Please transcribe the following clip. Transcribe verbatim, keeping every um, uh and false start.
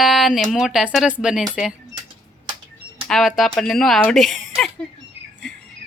ને મોટા સરસ બને છે. આવા તો આપણને ન આવડે.